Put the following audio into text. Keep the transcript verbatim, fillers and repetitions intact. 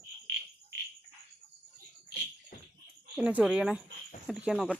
പിന്നെ ചൊറിയണേ, അടിക്കാൻ നോക്കട്ടെ.